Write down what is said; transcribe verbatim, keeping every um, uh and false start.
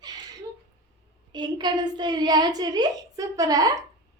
ಹೆಂಗ್ ಕಾಣಿಸ್ತಾ ಇದೆಯಾ ಚೆರಿ? ಸೂಪರಾ?